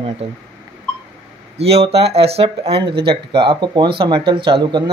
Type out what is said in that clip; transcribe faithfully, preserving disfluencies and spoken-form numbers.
Metal. ये होता है accept and reject का, आपको कौन सा मेटल चालू करना।